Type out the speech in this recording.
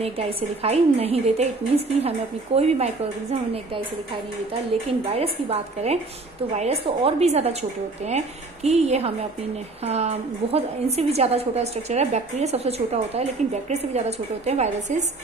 Necked आई से दिखाई नहीं देते। It means कि हमें अपनी कोई भी माइक्रो ऑर्गेनिज्म हमें नेक्ड आई से दिखाई नहीं देता। लेकिन वायरस की बात करें तो वायरस तो और भी ज़्यादा छोटे होते हैं कि ये हमें अपनी बहुत इनसे भी ज़्यादा छोटा स्ट्रक्चर है। बैक्टीरिया सबसे छोटा होता है, लेकिन बैक्टीरिया से भी ज़्यादा छोटे होते हैं वायरसेस।